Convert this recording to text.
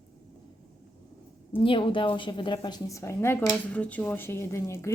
Nie udało się wydrapać nic fajnego, zwróciło się jedynie.